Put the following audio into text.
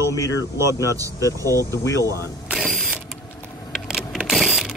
Millimeter lug nuts that hold the wheel on.